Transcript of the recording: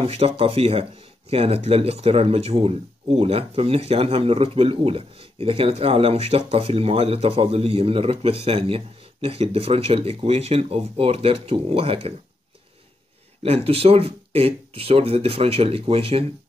مشتقة فيها كانت للاقتران المجهول أولى، فبنحكي عنها من الرتبة الأولى. إذا كانت أعلى مشتقة في المعادلة التفاضلية من الرتبة الثانية، نحكي differential equation of order 2، وهكذا. الآن to solve the differential equation.